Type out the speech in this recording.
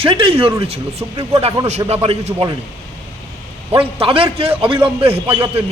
সেটাই জরুরি ছিল। সুপ্রিম কোর্ট এখনও সে ব্যাপারে কিছু বলেনি, বরং তাদেরকে অবিলম্বে হেফাজতে।